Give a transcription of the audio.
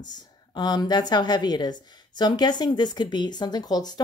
That's how heavy it is. So I'm guessing this could be something called stone.